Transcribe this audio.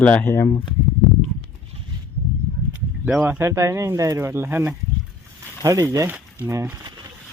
છે એમ દવા છટાય નહીં ડાયરો, એટલે હે ને હળી જાય ને.